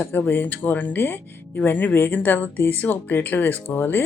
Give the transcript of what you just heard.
చక్కగా వేయించుకోవాలండి. ఇవన్నీ వేగిన తర్వాత తీసి ఒక ప్లేట్లో వేసుకోవాలి.